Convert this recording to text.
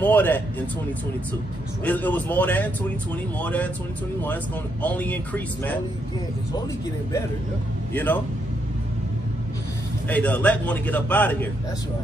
More of that in 2022. It was more of that in 2020, more of that in 2021. It's going to only increase, man. It's only getting better. Yeah. You know? Hey, the elect want to get up out of here. That's right.